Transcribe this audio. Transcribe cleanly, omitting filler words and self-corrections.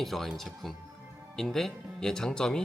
들어가 있는 제품인데 얘 장점이.